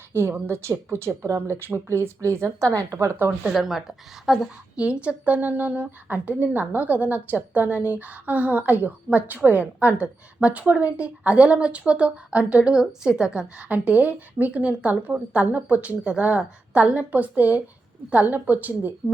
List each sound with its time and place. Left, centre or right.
0.1 s speech: right
3.1 s speech: right
3.5 s a woman's voice: centre
4.8 s speech: centre
13.7 s speech: right